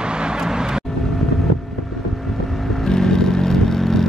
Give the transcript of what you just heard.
(no speech)